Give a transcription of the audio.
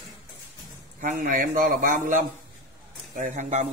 Thân này em đo là 35. Đây thân 35.